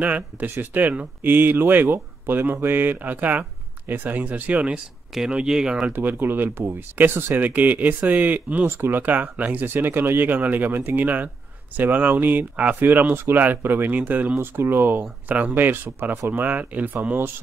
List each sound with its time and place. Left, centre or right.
0.0 s speech: right
5.1 s speech: centre
5.9 s speech: right
14.4 s speech: right